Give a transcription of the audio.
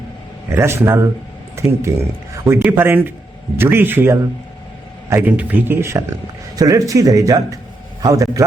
rational thinking with different judicial identification. So let's see the result, how the